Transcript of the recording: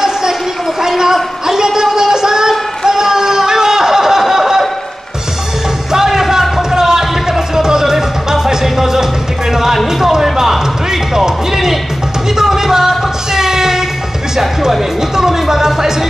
じゃあ卑弥呼も帰ります。ありがとうございました。バイバイ。バイバイ。さあ皆さん、ここからはイルカたちの登場です。まず最初に登場してきてくれるのは2頭のメンバー、ルイとミレニ。2頭のメンバー、こっち来て。よっしゃ、今日はね、2頭のメンバーが最初に。